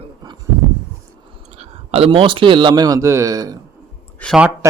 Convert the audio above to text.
அது மோஸ்ட்லி எல்லாமே வந்து ஷார்ட்.